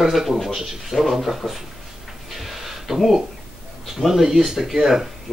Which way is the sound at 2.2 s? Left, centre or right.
Centre.